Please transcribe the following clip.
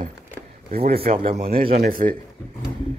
Je voulais faire de la monnaie, j'en ai fait.